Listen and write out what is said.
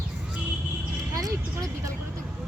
হ্যাঁ রে, একটু করে বিকাল করে তো।